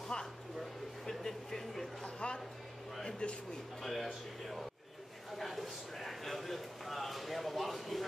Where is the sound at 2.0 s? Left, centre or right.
Left.